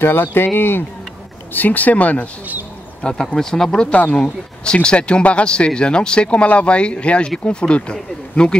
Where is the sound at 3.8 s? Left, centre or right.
Left.